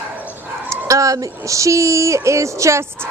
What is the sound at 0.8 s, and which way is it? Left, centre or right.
Speech, right.